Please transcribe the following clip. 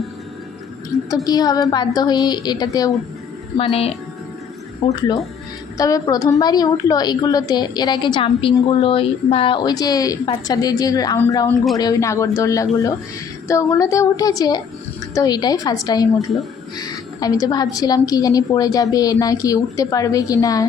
তো কী হবে, বাধ্য হয়েই এটাতে মানে উঠলো। তবে প্রথমবারই উঠলো এগুলোতে। এর আগে জাম্পিংগুলোই বা ওই যে বাচ্চাদের যে রাউন্ড রাউন্ড ঘোরে ওই নাগরদোল্লাগুলো, তো ওগুলোতে উঠেছে। তো এটাই ফার্স্ট টাইম উঠলো। আমি তো ভাবছিলাম কি জানি পড়ে যাবে না কি উঠতে পারবে কি না।